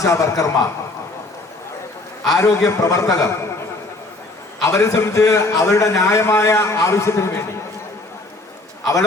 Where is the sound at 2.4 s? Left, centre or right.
Left.